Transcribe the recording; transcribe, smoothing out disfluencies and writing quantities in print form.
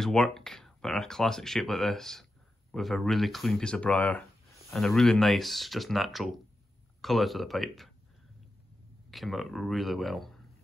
Work, but in a classic shape like this, with a really clean piece of briar and a really nice, just natural colour to the pipe. Came out really well.